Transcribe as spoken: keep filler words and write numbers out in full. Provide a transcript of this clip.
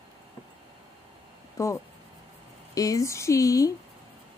तो is she.